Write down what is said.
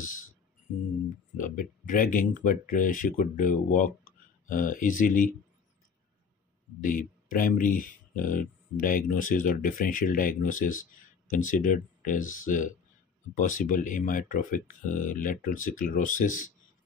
A bit dragging, but she could walk easily. The primary diagnosis or differential diagnosis considered as possible amyotrophic lateral sclerosis.